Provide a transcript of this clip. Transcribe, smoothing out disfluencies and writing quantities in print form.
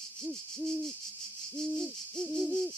(no speech)